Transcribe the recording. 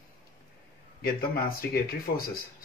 Get the masticatory forces.